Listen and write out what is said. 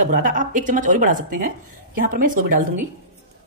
बुरादा। आप एक चम्मच और भी बढ़ा सकते हैं। यहाँ पर मैं इसको भी डाल दूंगी।